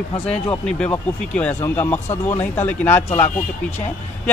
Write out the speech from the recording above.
फंसे हैं जो अपनी बेवकूफ़ी की वजह से, उनका मकसद वो नहीं था, लेकिन आज सलाखों के पीछे हैं।